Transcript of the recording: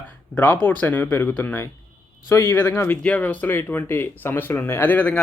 Dropouts అనేవి పెరుగుతున్నాయి. So ఈ విధంగా విద్యా వ్యవస్థలో ఎటువంటి సమస్యలు ఉన్నాయి. అదేవిధంగా.